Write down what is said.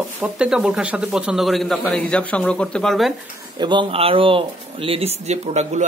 প্রত্যেকটা বোরখার সাথে পছন্দ করে কিন্তু আপনারা হিজাব সংগ্রহ করতে পারবেন। এবং আরো লেডিস যে প্রোডাক্টগুলো।